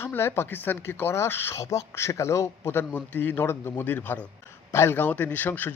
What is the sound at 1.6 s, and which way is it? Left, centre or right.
Speech, left.